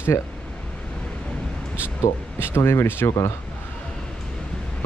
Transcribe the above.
してちょっと一眠りしようかな。